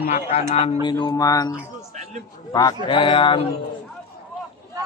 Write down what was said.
Makanan, minuman, pakaian.